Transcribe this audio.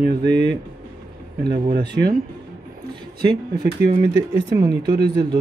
Años de elaboración. Sí, efectivamente, este monitor es del